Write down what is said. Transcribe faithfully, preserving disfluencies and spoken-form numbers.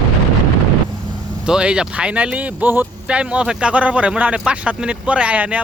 তো এই যে ফাইনালি বহুত টাইম অপেক্ষা করার পরে মোটামুটি পাঁচ সাত মিনিট পরে আয়া নিয়ে।